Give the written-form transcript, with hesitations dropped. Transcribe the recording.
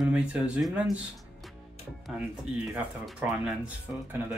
Zoom lens, and you have to have a prime lens for kind of